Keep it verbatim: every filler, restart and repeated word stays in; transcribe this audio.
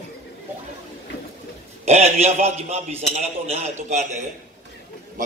He anyui a bangi mambicanaga tondũ nĩ hahĩtũka ndege.